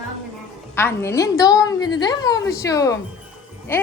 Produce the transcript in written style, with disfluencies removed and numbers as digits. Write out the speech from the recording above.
Annenin doğum günü değil mi oğluşum?